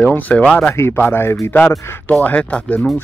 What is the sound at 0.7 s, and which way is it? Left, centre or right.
Speech, left.